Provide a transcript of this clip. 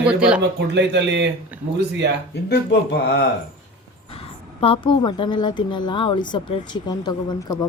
ಗೊತ್ತಿಲ್ಲ. ಕೊಡ್ಲೈತಲ್ಲಿ ಮುಗುಸಿಯಾ. ಇಡ್ಬೇಕು ಪಾಪ. ಪಾಪು ಮಟನ್ ಎಲ್ಲ ತಿನ್ನಲ್ಲ, ಅವಳಿಗೆ ಸಪ್ರೇಟ್ ಚಿಕನ್ ತೊಗೊಬಂದು ಕಬಾಬ್.